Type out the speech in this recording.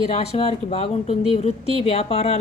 ఈ రాశి వారికి బాగుంటుంది. వృత్తి వ్యాపారాలు.